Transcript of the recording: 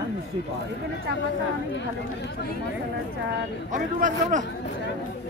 এখানে চা পাতা অনেক ভালো ভালো, মশলা চা। আমি।